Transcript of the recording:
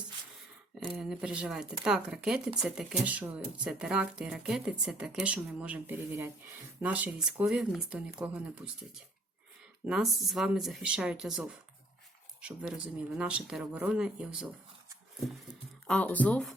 Не переживайте. Так, ракети — це таке, що це теракти і ракети, це таке, що ми можемо перевіряти. Наші військові в місто нікого не пустять. Нас з вами захищають Азов, щоб ви розуміли, наша тероборона і Азов. А Азов.